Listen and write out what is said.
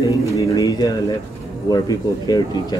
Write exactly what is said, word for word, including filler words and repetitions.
Thing in Indonesia left where people care to each other.